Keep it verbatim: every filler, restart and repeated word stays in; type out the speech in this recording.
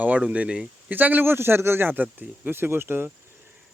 वाढून देणे ही चांगली गोष्ट शेतकऱ्याच्या हातात ती. दुसरी गोष्ट.